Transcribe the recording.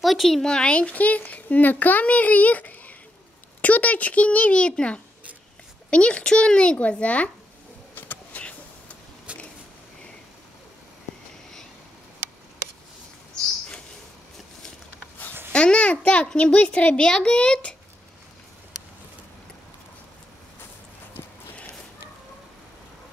Очень маленькие, на камере их чуточки не видно. У них черные глаза. Она так не быстро бегает.